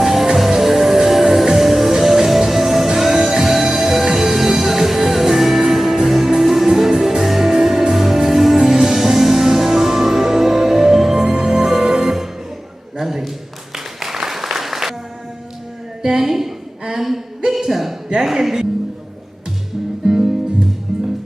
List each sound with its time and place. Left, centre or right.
0.0 s music: centre
13.0 s a sound: centre
13.7 s applause: centre
16.0 s a sound: centre
18.4 s music: centre
20.1 s music: centre
20.9 s music: centre